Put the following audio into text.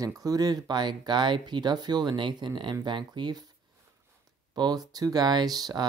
Included by Guy P. Duffield and Nathan M. Van Clief. Both two guys.